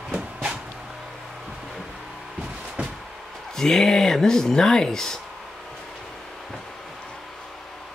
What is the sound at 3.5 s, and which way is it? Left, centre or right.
Speech, centre.